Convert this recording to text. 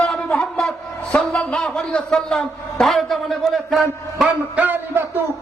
নবী মুহাম্মদ সাল্লাল্লাহু আলাইহি ওয়াসাল্লাম তার জামানে বলেছেন, মান কালিমাতু।